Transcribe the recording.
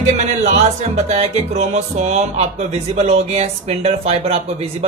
कि मैंने last time बताया कि क्रोमोसोम आपको विजिबल हो गए हैं, स्पिंडल फाइबर आपको विजिबल।